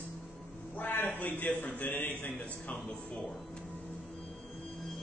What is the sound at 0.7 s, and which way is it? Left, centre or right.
A man's voice, left.